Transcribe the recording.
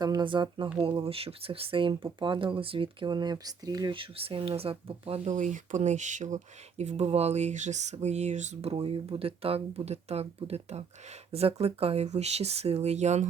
Назад на голову, щоб це все їм попадало, звідки вони обстрілюють, щоб все їм назад попадало, їх понищило і вбивали їх же своєю ж зброєю. Буде так, буде так, буде так. Закликаю вищі сили, янголів.